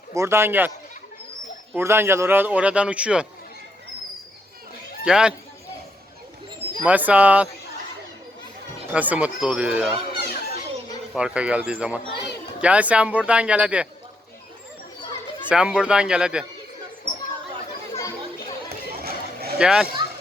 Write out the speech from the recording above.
Buradan gel. Buradan gel. Oradan uçuyor. Gel. Masal. Nasıl mutlu oluyor ya. Parka geldiği zaman. Gel sen buradan gel hadi. Sen buradan gel hadi. Gel.